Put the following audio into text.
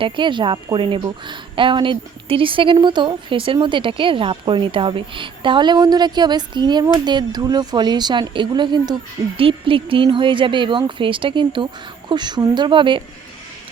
এটাকে রাব করে নেব। মানে 30 সেকেন্ড মতো ফেসের মধ্যে এটাকে রাব করে নিতে হবে। তাহলে বন্ধুরা কী হবে, স্কিনের মধ্যে ধুলো, পলিউশন এগুলো কিন্তু ডিপলি ক্লিন হয়ে যাবে এবং ফেসটা কিন্তু খুব সুন্দরভাবে।